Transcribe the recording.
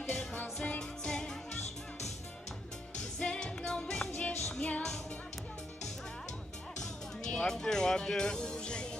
Tylko zechcesz, ze mną będziesz miał. Nie Ładnie, ładnie. Dłużej.